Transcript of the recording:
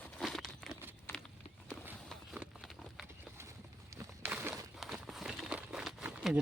এই যে।